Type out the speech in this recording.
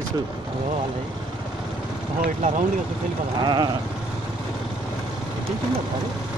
ఓ ఇట్లా రౌండ్గా వెళ్ళిపోదా?